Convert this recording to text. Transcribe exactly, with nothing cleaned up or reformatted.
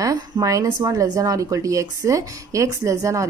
Minus one less than or equal to x, x less than or.